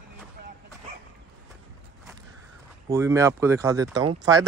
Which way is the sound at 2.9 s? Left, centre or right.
Centre.